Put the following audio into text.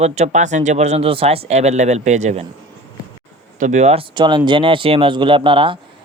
সর্বোচ্চ 5 ইঞ্চি পর্যন্ত size available পেয়ে যাবেন। তো ভিউয়ার্স, চলেন জেনে আসি এই মাছগুলো আপনারা।